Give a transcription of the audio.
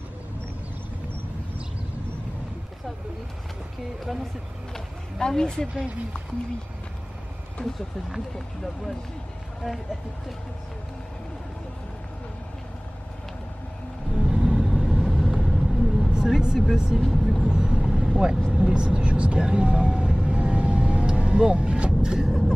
Ah oui, c'est vrai, oui. Sur Facebook, quand tu la vois, elle fait très très. C'est vrai que c'est passé vite du coup. Ouais, mais c'est des choses qui arrivent. Hein. Bon.